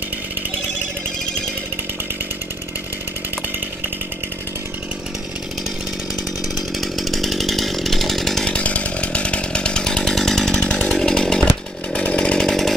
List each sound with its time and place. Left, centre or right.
6.8 s chainsaw: centre
8.5 s chainsaw: left
11.9 s chainsaw: left
12.4 s chainsaw: centre